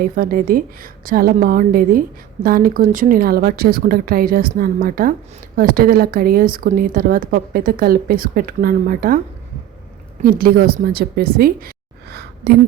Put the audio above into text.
Life అనేది చాలా బాగుండేది. దాన్ని కొంచెం నేను అలవాటు చేసుకుంటే ట్రై చేస్తున్నాను అనమాట. ఫస్ట్ అయితే ఇలా కడిగేసుకుని తర్వాత పప్పు అయితే కలిపేసి పెట్టుకున్నాను అనమాట ఇడ్లీ కోసం అని చెప్పేసి. దీని.